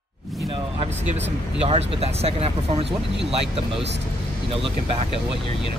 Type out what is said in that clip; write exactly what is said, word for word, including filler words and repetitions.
You know, obviously give us some yards, but that second half performance, what did you like the most, you know, looking back at what your unit